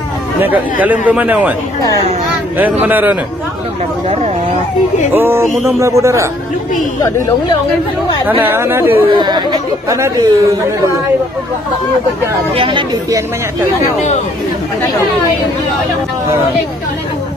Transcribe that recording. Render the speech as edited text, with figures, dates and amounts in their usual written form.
Nyan ka lheueh keu mana, Wan? Ke mana droeneuh? Oh, meunoe Labu Dara. Hana, hana ada. Hana ada, hana ada. Yang hana ada, pian banyak tu. Ha.